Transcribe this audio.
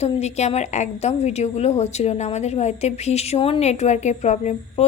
প্রথম দিকে আমার একদম ভিডিওগুলো হচ্ছিল না, আমাদের বাড়িতে ভীষণ নেটওয়ার্কের প্রবলেম।